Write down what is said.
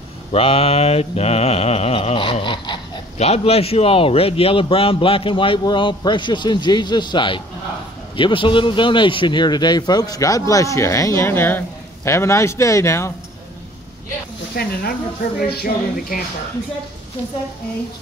Right now. God bless you all. Red, yellow, brown, black, and white. We're all precious in Jesus' sight. Give us a little donation here today, folks. God bless you. Hang in there. Have a nice day now. We're sending underprivileged children to Camp Does that age?